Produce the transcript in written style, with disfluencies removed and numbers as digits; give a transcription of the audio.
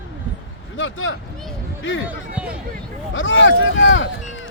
Ренат, да! И! Хорош, Ренат!